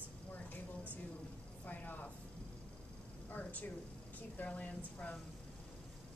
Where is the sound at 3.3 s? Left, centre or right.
Left.